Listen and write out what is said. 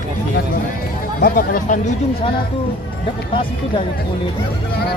Terima kasih, Bapak. Bapak, kalau stand di ujung sana tuh, dia pung tas itu dari kulit.